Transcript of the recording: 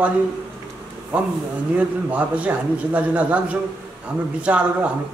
अलि कम नियन्त्रण भएपछि हामी जिल्ला जिल्ला जान्छौँ, हाम्रो विचारहरू हाम्रो।